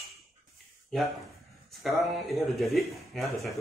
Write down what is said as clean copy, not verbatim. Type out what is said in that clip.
Ya, sekarang ini udah jadi ya, udah saya.